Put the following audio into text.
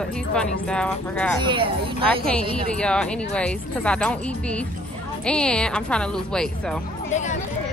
He's funny style, I forgot. Yeah, you know I can't eat it, y'all, anyways, because I don't eat beef and I'm trying to lose weight, so.